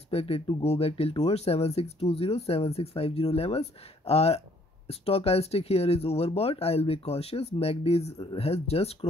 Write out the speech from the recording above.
Expect it to go back till towards 7620, 7650 levels. Stochastic here is overbought. I'll be cautious. MACD has just crossed.